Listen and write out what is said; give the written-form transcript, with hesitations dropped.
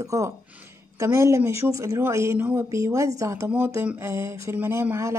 أصدقاء. كمان لما يشوف الرائي ان هو بيوزع طماطم في المنام على.